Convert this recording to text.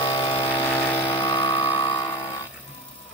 (no speech)